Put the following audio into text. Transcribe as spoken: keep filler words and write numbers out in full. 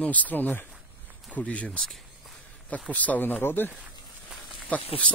Stronę kuli ziemskiej. Tak powstały narody, tak powstały.